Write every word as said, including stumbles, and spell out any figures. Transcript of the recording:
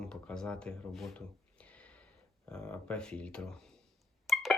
Показати роботу А П фільтру.